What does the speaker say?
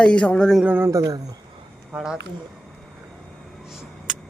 ఈ సౌండరింగ్లోనే ఉంటుంది అది. ఆడ ఆపింది.